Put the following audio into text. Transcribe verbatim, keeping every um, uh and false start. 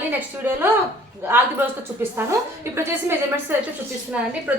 Next వీడియోలో ఆల్తి బ్లౌజ్తో చూపిస్తాను. ఇప్పుడు వచ్చేసి మెజర్మెంట్స్ అయితే చూపిస్తున్నానండి. ఇప్పుడు.